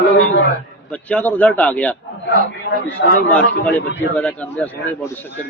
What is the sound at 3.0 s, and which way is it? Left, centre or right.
Speech, left.